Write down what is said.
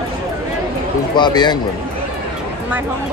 Who's Bobby Englund? My homeboy.